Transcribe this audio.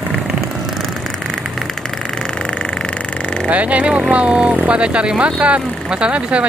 Kayaknya ini mau pada cari makan. Masalahnya di sana.